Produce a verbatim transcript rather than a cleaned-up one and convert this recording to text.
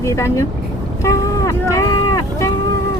Kita nyo. Kap, kap, kap.